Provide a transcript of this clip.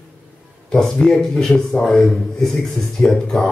Das wirkliche Sein, es existiert gar